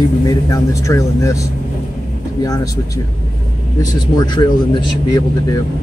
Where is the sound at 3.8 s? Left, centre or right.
Centre.